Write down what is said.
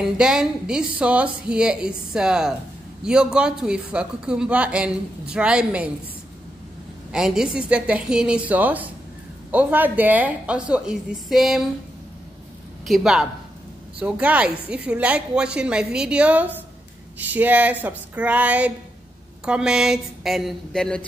And then this sauce here is yogurt with cucumber and dry mint. And this is the tahini sauce. Over there also is the same kebab. So guys, if you like watching my videos, share, subscribe, comment, and the notification.